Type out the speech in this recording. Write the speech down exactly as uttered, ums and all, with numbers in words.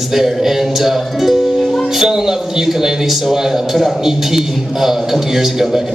There, and uh, fell in love with the ukulele, so I uh, put out an E P uh, a couple years ago back in